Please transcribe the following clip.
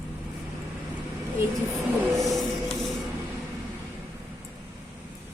এই যে ফুল।